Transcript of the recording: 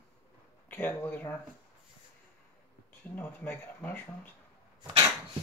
Cat, look at her. She doesn't know what to make of the mushrooms.